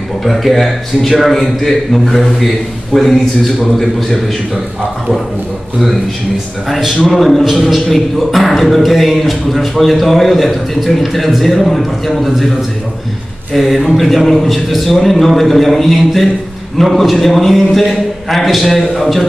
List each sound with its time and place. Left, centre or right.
0.2 s music: centre
2.9 s a man's voice: centre
3.7 s music: centre
7.1 s music: centre
7.4 s music: centre
13.6 s music: centre